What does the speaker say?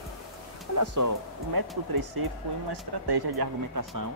Olha só, o método 3C foi uma estratégia de argumentação.